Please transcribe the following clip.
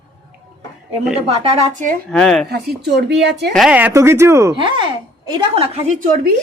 এর মধ্যে বাটার আছে, হ্যাঁ, খাসির চর্বি আছে। হ্যাঁ, এত কিছু। হ্যাঁ, এই দেখো না খাসির চর্বি।